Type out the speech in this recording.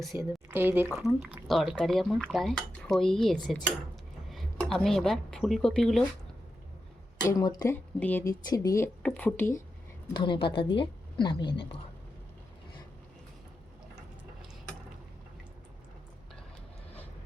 বসিয়ে দেবো। এই দেখুন, তরকারি আমার প্রায় হয়েই এসেছে। আমি এবার ফুলকপিগুলো এর মধ্যে দিয়ে দিচ্ছি, দিয়ে একটু ফুটিয়ে ধনে পাতা দিয়ে নামিয়ে নেব।